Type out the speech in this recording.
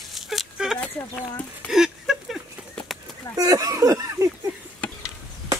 சரி, போவோம்.